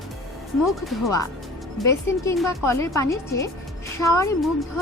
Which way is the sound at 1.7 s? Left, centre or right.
Centre.